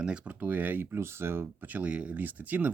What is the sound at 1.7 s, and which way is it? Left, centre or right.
Speech, right.